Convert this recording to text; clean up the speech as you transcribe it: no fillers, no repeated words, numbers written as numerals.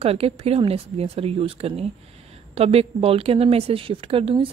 करके फिर हमने सब्जियां सारी यूज़ करनी है। तो अब एक बाउल के अंदर मैं इसे शिफ्ट कर दूँगी।